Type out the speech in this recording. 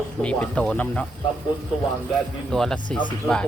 มีเป็นโตนำเนาะ ตำบลสว่างแดนดิน ตัวละ 40 บาท